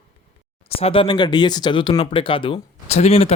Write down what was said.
సాధారణంగా డిఎస్సి చదువుతున్నప్పుడే కాదు, చదివిన